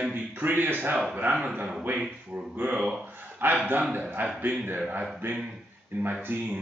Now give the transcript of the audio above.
Be pretty as hell, but I'm not gonna wait for a girl. I've done that. I've been there. I've been in my teens.